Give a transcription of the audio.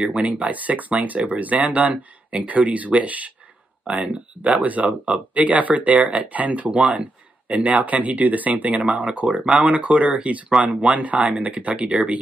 Winning by 6 lengths over Zandon and Cody's Wish. And that was a big effort there at 10-1. And now can he do the same thing in a mile and a quarter? Mile and a quarter, he's run one time in the Kentucky Derby.